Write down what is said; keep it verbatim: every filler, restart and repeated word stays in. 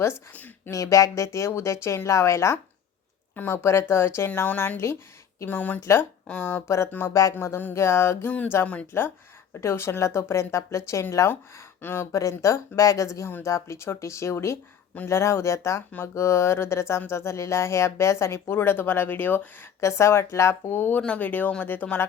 मी bag देते उद्या chain लावायला. मग परत चेन लावून आणली की मग म्हटलं परत मग बॅगमधून घ घेऊन जा म्हटलं ट्युशनला, तोपर्यंत आपलं चेन लाव पर्यंत बॅगच घेऊन जा आपली छोटीशी एवढी. म्हटलं राहू दे आता. मग रुद्राचा आमचा झालेला आहे अभ्यास. आणि पूर्ण तुम्हाला व्हिडिओ कसा वाटला, पूर्ण व्हिडिओमध्ये तुम्हाला.